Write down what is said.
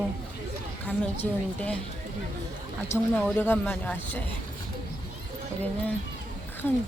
가면 좋은데 정말 오래간만에 왔어요. 우리는 큰.